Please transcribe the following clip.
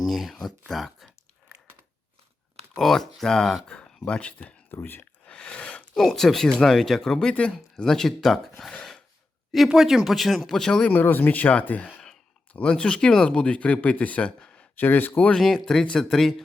Ні, отак. Отак. Бачите, друзі. Ну, це всі знають, як робити. Значить так. І потім почали ми розмічати. Ланцюжки у нас будуть кріпитися через кожні 33.